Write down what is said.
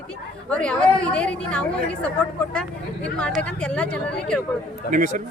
ಅವ್ರು ಯಾವತ್ತೂ ಇದೇ ರೀತಿ ನಾವು ಅವ್ರಿಗೆ ಸಪೋರ್ಟ್ ಕೊಟ್ಟ ಇದು ಮಾಡ್ಬೇಕಂತ ಎಲ್ಲ ಜನರಲ್ಲಿ ಕೇಳ್ಕೊಳ್ತೀವಿ. ನಿಮ್ಮ ಹೆಸರು?